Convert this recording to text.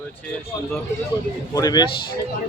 রয়েছে সুন্দর পরিবেশ।